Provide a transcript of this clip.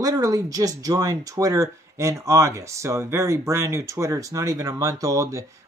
Literally just joined Twitter in August, so a very brand new Twitter. It's not even a month old.